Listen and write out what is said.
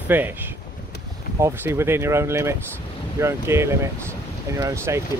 Fish. Obviously within your own limits, your own gear limits, and your own safety.